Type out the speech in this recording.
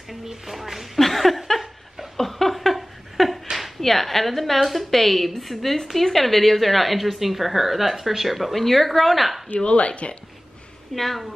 Gonna be born. Yeah, out of the mouth of babes. These kind of videos are not interesting for her, that's for sure. But when you're grown up, you will like it. No.